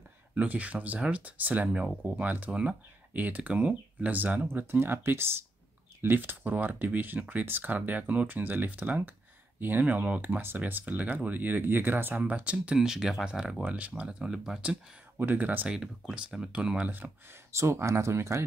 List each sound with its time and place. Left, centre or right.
0.3 s speech: right
13.7 s speech: right
15.1 s speech: right
16.1 s speech: centre
17.5 s speech: right